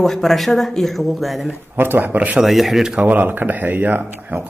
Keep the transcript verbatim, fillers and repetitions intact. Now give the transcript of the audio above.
Waxbarashada iyo xuquuqda aadamaha. Horta waxbarashada iyo xidhiidhka walaal ka dhexeeya.